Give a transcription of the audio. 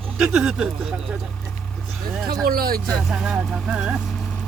됐다, 됐다, 됐다. 타고 올라와 이제. 자, 자, 자, 자.